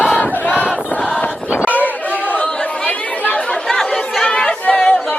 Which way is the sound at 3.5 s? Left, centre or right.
Centre.